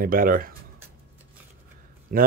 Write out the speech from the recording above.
Any better? No.